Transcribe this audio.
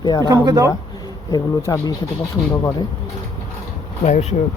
পেয়ারা, এগুলো চাবিয়ে খেতে পছন্দ করে। প্রায়শই।